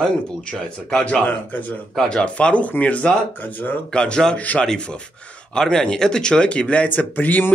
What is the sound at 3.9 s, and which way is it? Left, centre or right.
Speech, centre.